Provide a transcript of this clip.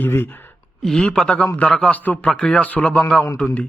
ఇవి. ఈ పథకం దరఖాస్తు ప్రక్రియ సులభంగా ఉంటుంది.